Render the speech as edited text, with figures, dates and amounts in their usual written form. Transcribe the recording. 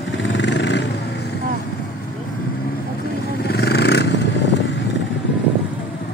Ah.